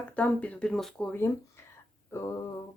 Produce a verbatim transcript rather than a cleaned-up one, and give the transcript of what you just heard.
Там під Підмосков'ї. Е,